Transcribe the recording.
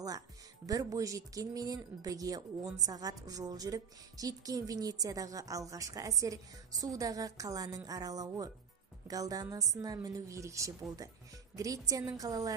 Бір бойжеткен менен бірге 10 сағат жол жүріп жеткен Венециядағы алғашқы әсер судағы қаланың аралауы, гондоласына міну ерекше болды. Грецияның қалалары.